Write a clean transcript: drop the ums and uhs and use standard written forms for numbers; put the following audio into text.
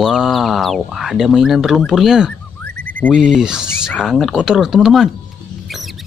Wow, ada mainan berlumpurnya. Wih, sangat kotor teman-teman.